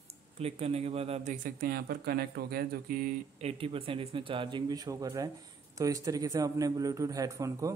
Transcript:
Click करने के बाद आप देख सकते हैं यहाँ पर कनेक्ट हो गया है, जो कि 80% इसमें चार्जिंग भी शो कर रहा है। तो इस तरीके से अपने ब्लूटूथ हेडफोन को।